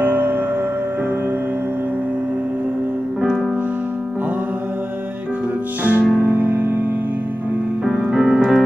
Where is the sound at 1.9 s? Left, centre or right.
Right.